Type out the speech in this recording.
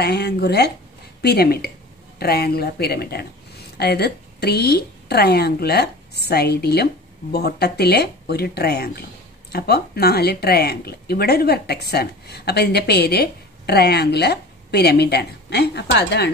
Triangular pyramid. Triangular pyramid ആണ്. അതായത് 3 triangular സൈഡിലും ബോട്ടത്തിലെ ഒരു ട്രയാങ്കിളും, അപ്പോൾ 4 ട്രയാങ്കിൾ. ഇവിടെ ഒരു വെർട്ടെക്സ് ആണ്. അപ്പൊ ഇതിന്റെ പേര് ട്രയാങ്കുലർ പിരമിഡ് ആണ്. അപ്പൊ അതാണ്.